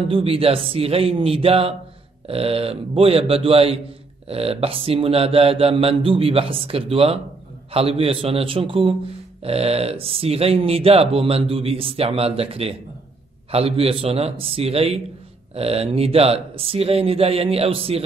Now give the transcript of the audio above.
مەندوبیدا سیغەی نیدا، بۆیە بەدوای بەحسی منادایدا مەندوبی بەحس کردووە. حاڵی بووە چۆنە؟ چونکو سیغەی نیدا بۆ مەندوبی ئیستعمال دەکرێ. حاڵی بووە چۆنە؟ سیغەی نیدا، سیغەی نیدا یعنی ئەو سیغە.